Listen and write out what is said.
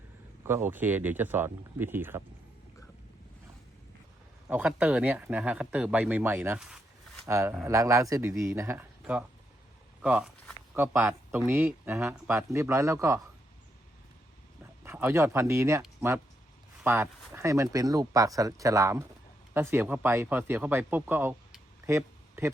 ก็โอเค เดี๋ยวจะสอนวิธีครับ เอาคัตเตอร์เนี่ยนะฮะคัตเตอร์ใบใหม่ๆนะ ล้างเส้นดีๆนะฮะ ก็ปาดตรงนี้นะฮะปาดเรียบร้อยแล้วก็ เอายอดพันธุ์ดีเนี่ยมา ปาดให้มันเป็นรูปปากฉลาม แล้วเสียบเข้าไป พอเสียบเข้าไปปุ๊บก็เอาเทป